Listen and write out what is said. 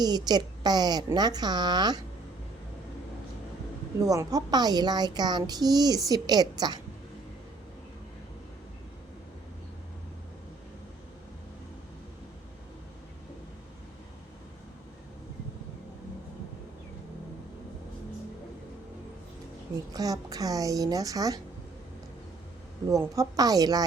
478 นะคะ หลวงพ่อไปรายการที่ 11จ้ะ มีคราบไข่นะคะ หลวงพ่อไปราย